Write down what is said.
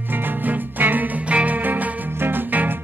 (no speech)